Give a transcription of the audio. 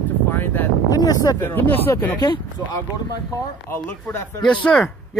To find that. Give me a second. Give me a second, okay? So I'll go to my car. I'll look for that federal. Yes, sir.